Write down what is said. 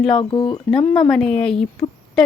Vlog ನಮ್ಮ ಮನೆಯ ಈ ಪುಟ್ಟ.